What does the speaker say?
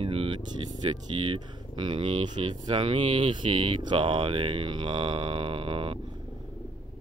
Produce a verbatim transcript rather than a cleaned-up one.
る奇跡にひざみひかれま。